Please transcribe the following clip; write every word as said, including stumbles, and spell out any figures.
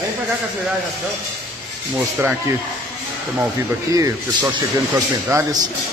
Vem pra cá com as medalhas, rapidão. Mostrar aqui, estamos ao vivo aqui, o pessoal chegando com as medalhas.